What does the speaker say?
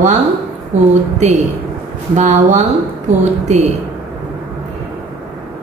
Bawang putih, bawang putih.